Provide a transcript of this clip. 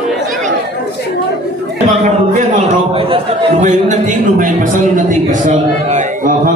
Ma khan lut ve nghal ro. Nuhmei umna tieng nuhmei, pasal umna tieng pasal.